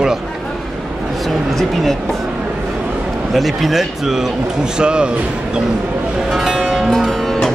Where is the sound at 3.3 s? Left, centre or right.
Centre.